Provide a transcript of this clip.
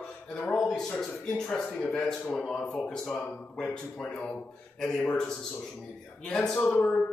And there were all these sorts of interesting events going on focused on Web 2.0 and the emergence of social media. Yeah. And so there were